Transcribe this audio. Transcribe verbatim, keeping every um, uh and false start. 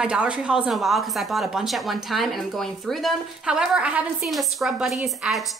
My Dollar Tree hauls in a while because I bought a bunch at one time and I'm going through them. However, I haven't seen the Scrub Buddies at